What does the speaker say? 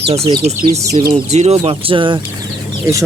আছে 21 পিস এবং জিরো বাচ্চা। এসব।